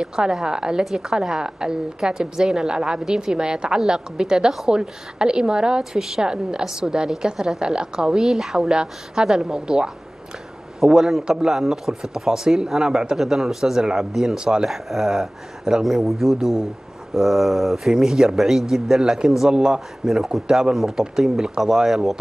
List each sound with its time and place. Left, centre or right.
0.0 s a woman's voice: centre
14.7 s a woman's voice: centre